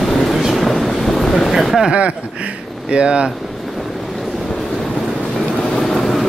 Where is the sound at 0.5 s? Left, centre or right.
Centre.